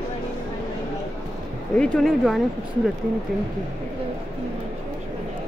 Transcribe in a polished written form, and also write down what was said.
اے چونیں جوانیں خوبصورتیں پنک۔